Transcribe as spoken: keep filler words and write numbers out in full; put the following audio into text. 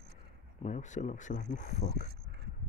Não é o celular, o celular não foca.